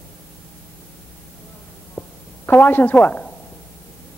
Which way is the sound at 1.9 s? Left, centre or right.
Left.